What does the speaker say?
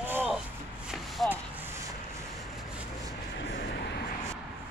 Oh.